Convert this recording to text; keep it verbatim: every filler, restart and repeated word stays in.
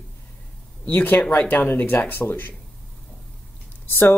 You can't write down an exact solution. So